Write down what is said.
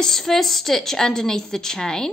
This first stitch underneath the chain,